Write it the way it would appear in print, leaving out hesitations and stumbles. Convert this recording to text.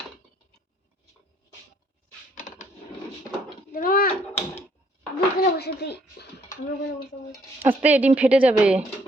আস্তে, ডিম ফেটে যাবে।